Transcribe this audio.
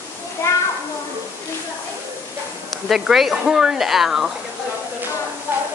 The great horned owl.